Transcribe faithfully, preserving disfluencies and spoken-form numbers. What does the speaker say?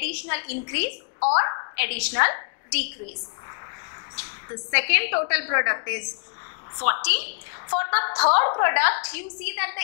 Additional increase or additional decrease. The second total product is forty. For the third product, you see that the